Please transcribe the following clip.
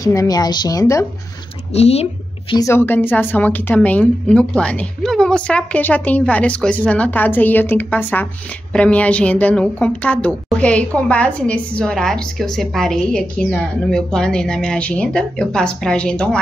Aqui na minha agenda e fiz a organização aqui também no planner. Não vou mostrar porque já tem várias coisas anotadas, aí eu tenho que passar para minha agenda no computador. Porque aí, com base nesses horários que eu separei aqui no meu planner e na minha agenda, eu passo para a agenda online.